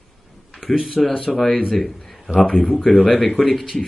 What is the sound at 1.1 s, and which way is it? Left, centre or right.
A man's voice, centre.